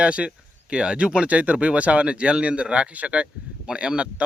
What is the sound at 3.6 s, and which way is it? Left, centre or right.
Speech, right.